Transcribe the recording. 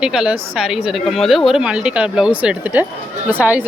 Colours saris எடுக்கும் போது ஒரு multi colour blouse எடுத்துகிட்டு இந்த சாரீஸ்.